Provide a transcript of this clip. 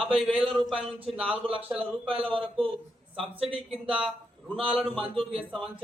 50,000 రూపాయల నుంచి 4 లక్షల రూపాయల వరకు సబ్సిడీ కింద రుణాలను మంజూరు చేస్తామని.